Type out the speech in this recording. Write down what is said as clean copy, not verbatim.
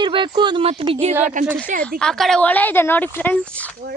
ಇರಬೇಕು ಅದು ಮತ್ತೆ ಬಿದ್ದಿರ್ಬೇಕು ಅನ್ಸುತ್ತೆ ಅದಕ್ಕೆ. ಆ ಕಡೆ ಹೊಳೆ ಇದೆ ನೋಡಿ ಫ್ರೆಂಡ್ಸ್.